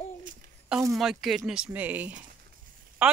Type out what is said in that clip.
Oh my goodness me.